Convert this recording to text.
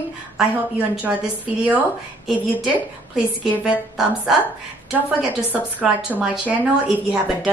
I hope you enjoyed this video. If you did, please give it thumbs up. Don't forget to subscribe to my channel if you haven't done.